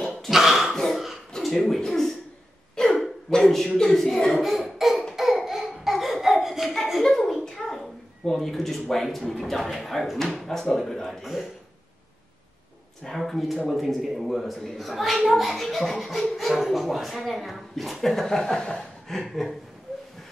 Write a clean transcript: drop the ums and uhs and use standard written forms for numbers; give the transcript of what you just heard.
2 weeks. 2 weeks. When should you see a doctor? Another week time. Well, you could just wait and you could die at home. That's not a good idea. So how can you tell when things are getting worse and getting bad? I know. What? I don't know.